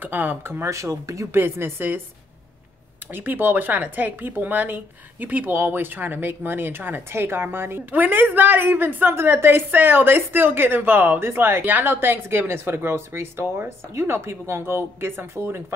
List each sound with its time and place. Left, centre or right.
0.0 s speech: right
1.3 s speech: right
3.1 s speech: right